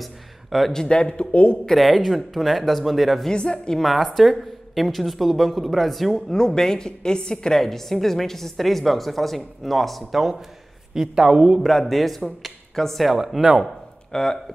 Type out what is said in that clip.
De débito ou crédito, né, das bandeiras Visa e Master, emitidos pelo Banco do Brasil, Nubank e Sicredi. Simplesmente esses três bancos. Você fala assim, nossa, então Itaú, Bradesco, cancela. Não.